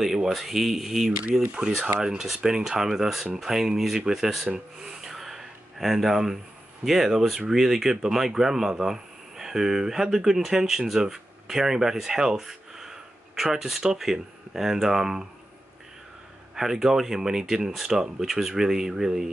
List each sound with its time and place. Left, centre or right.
0.0 s speech: centre
1.5 s speech: centre
4.8 s a sound: centre
6.8 s speech: centre
16.5 s speech: centre